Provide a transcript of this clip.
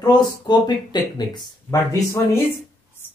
Spectroscopic techniques, but this one is